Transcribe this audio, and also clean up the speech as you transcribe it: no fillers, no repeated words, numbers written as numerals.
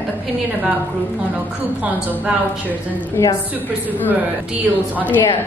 Opinion about Groupon or coupons or vouchers and super, super deals on